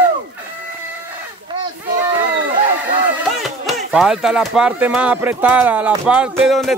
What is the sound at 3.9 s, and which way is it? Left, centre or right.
Speech, centre.